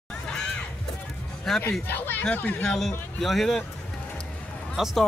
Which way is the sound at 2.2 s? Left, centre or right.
Centre.